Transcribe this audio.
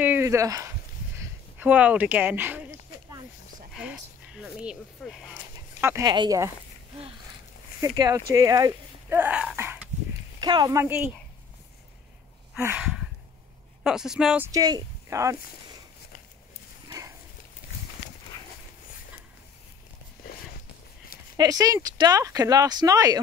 The world again. Can we just sit down for a second and let me eat my fruit bar? Up here, yeah. Good girl, Gio. Come on, monkey. Lots of smells, G. Come on. It seemed darker last night.